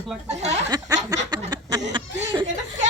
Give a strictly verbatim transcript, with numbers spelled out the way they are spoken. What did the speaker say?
কি এটা?